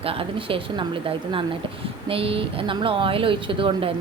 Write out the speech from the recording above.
അതിനുശേഷം നമ്മളിതാ ഇത് നന്നായിട്ട് നെയ്യ് നമ്മൾ ഓയിൽ ഒഴിച്ചത് കൊണ്ട് തന്നെ.